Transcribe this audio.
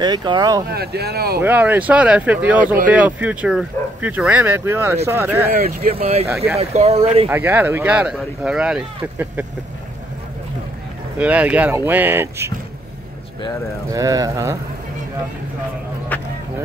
Hey, Carl. Dano. We already saw that 50 Oldsmobile Futuramic. We already saw that. Did you get my car already? I got it. We got it. All righty. Look at that. I got a winch. It's badass. Yeah, huh?